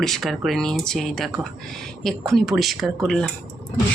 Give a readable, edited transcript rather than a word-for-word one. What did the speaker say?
পরিষ্কার করে নিয়েছি, এই দেখো এক্ষুনি পরিষ্কার করলাম।